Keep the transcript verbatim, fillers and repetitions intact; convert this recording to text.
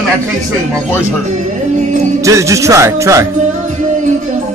I can't sing. My voice hurt. Just, just try, try.